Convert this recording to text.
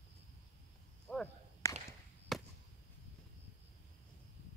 Oi.